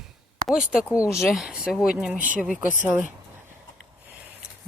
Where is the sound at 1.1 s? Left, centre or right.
Centre.